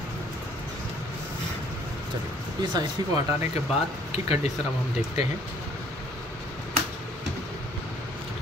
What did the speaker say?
चलिए इस आईसी को हटाने के बाद की कंडीशन अब हम देखते हैं।